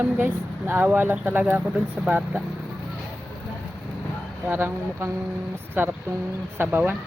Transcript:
Guys, naawa lang talaga ako dun sa bata. Parang mukhang masarap yung sabawan.